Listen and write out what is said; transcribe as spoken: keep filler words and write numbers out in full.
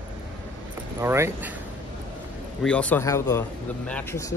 All right. We also have the, the mattresses.